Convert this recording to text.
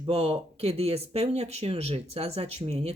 Bo kiedy jest pełnia księżyca, zaćmienie,